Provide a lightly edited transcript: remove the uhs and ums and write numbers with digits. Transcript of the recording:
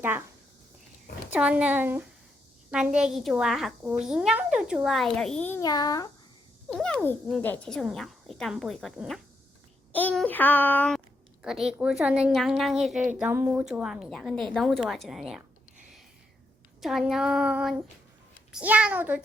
저는 만들기 좋아하고 인형도 좋아해요. 인형. 인형이 있는데 죄송해요. 일단 보이거든요. 인형. 그리고 저는 양양이를 너무 좋아합니다. 근데 너무 좋아하진 않아요. 저는 피아노도